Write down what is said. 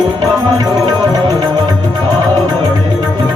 मनोहर सावळे.